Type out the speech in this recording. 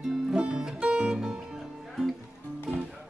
(no speech)